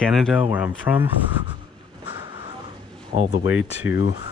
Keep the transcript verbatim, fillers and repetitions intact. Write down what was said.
Canada, where I'm from, all the way to